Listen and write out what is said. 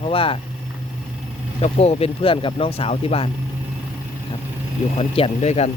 เพราะว่า เจ้าโก้เป็นเพื่อนกับน้องสาวที่บ้าน ครับอยู่ขอนแก่นด้วยกัน